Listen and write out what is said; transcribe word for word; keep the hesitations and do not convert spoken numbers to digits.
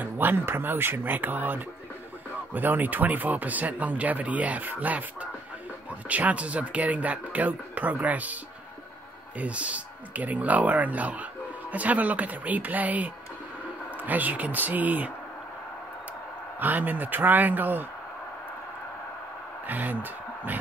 One promotion record with only twenty-four percent longevity F left. So the chances of getting that GOAT progress is getting lower and lower. Let's have a look at the replay. As you can see, I'm in the triangle and